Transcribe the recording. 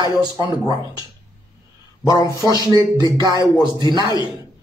On the ground. But unfortunately, the guy was denying.